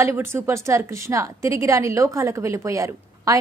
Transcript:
Bollywood super star Krishna తిరిగిరాని లోకాలకు వెళ్లిపోయారు. ఆయన.